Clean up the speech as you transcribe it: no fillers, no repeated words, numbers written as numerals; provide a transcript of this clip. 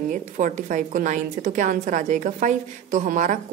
45 को 9 से, तो क्या आंसर आ जाएगा 5। तो हमारा।